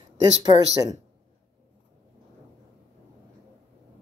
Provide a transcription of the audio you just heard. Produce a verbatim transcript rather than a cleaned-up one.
This person.